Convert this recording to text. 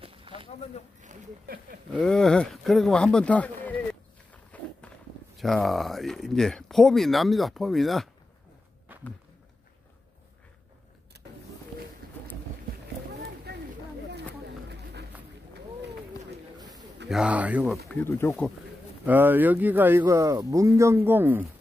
잠깐만요. 그리고 한 번 더. 자, 이제 폼이 납니다. 폼이 나. 야, 이거 view도 좋고, 여기가 이거 문경공.